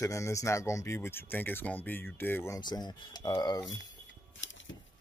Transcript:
And it's not gonna be what you think it's gonna be. You dig what I'm saying?